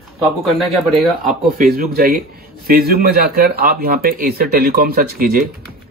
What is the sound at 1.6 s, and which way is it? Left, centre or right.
Speech, right.